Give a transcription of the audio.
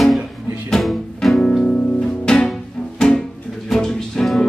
Jak mnie się. Nie chodzi oczywiście tu